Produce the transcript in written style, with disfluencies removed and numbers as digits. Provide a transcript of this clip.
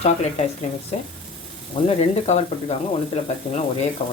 Chocolate ice cream mix ஒன்று ரெண்டு cover போட்டிருக்காங்க. ஒன்றுத்தில் பார்த்தீங்கன்னா ஒரே கவர்.